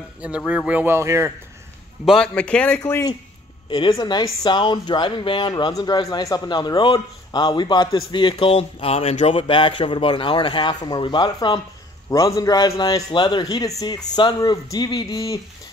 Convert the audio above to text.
In the rear wheel well here. But mechanically, it is a nice sound driving van, runs and drives nice up and down the road. We bought this vehicle and drove it back, drove it about an hour and a half from where we bought it from. Runs and drives nice, leather, heated seats, sunroof, DVD.